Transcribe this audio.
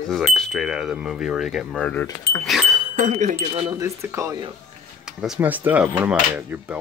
This is like straight out of the movie where you get murdered. I'm gonna get one of these to call you. That's messed up. What am I, your bell?